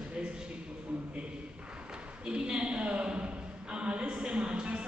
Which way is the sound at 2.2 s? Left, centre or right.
Right.